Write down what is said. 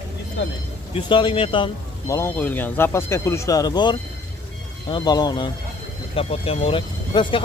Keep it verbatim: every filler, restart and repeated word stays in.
Yuztalik metan balon qo'yilgan. Zapaska kulishlari bor. Mana baloni. Kapotga ham bor. Kraska.